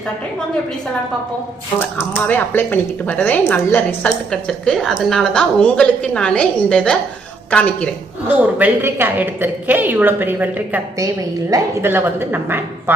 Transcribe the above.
காட்டுறேன். வாங்க எப்படி செய்யலாம்னு பார்ப்போம். அம்மாவே அப்ளை பண்ணிக்கிட்டு வரதே நல்ல ரிசல்ட் கிடச்சிருக்கு. அதனால தான் உங்களுக்கு நான் இந்த இதை காமிக்கிறேன். இது ஒரு வெள்ளரிக்காய் எடுத்திருக்கேன். இவ்வளோ பெரிய வெள்ளரிக்காய் தேவையில்லை. இதில் வந்து நம்ம